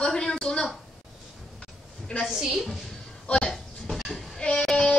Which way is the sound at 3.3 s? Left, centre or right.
Centre.